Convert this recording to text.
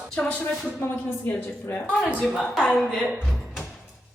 Çamaşır ve kurutma makinesi gelecek buraya. Sonracığıma kendi.